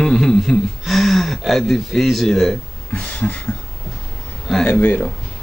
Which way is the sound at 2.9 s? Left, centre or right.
Left.